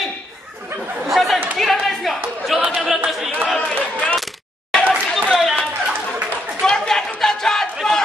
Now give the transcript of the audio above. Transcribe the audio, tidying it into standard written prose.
प्रशासन की रहता है इसका? जो आगे भ्राताश्री। चुप रहो यार। छोड़ दिया टूटा।